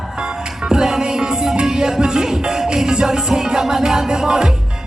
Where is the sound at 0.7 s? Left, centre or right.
Centre.